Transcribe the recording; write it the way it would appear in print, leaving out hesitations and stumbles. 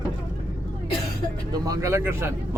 ഇത് മംഗലം കൃഷ്ണൻ.